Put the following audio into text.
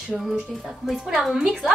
Nu știu exact cum îi spune, am un mix la